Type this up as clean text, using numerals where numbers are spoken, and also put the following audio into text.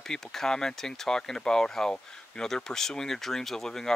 People commenting, talking about how, you know, they're pursuing their dreams of living off.